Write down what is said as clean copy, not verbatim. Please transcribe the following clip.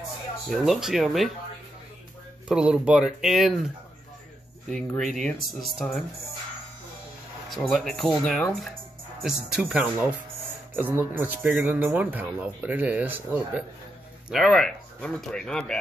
It looks yummy. Put a little butter in the ingredients this time. So we're letting it cool down. This is a 2-pound loaf. Doesn't look much bigger than the 1-pound loaf, but it is a little bit. All right, number 3, not bad.